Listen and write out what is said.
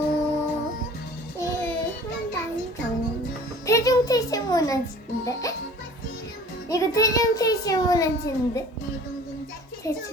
태중태시문화지인데? 이거 태중태시문화지인데?